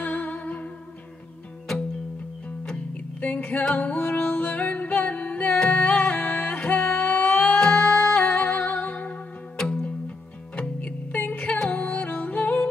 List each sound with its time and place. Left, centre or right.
0.0 s music: left
2.7 s music: left
9.6 s music: centre
9.8 s music: left